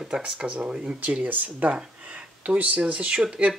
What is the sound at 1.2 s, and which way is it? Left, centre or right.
Speech, right.